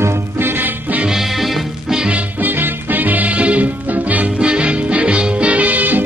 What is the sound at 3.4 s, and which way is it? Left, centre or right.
Music, right.